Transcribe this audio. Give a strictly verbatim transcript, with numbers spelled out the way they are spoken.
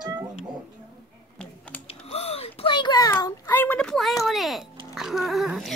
Playground! I want to play on it!